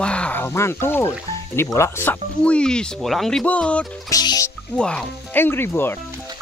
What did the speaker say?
Wow, mantul. Ini bola sap. Wis, bola Angry Bird. Psst. Wow, Angry Bird.